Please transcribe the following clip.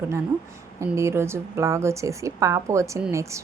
And ఈరోజు blog వచ్చేసి పాప వచ్చిన నెక్స్ట్.